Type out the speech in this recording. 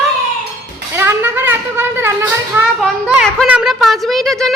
রান্নাঘরে এত গরম তো রান্নাঘরে খাওয়া বন্ধ। এখন আমরা 5 মিনিটের জন্য।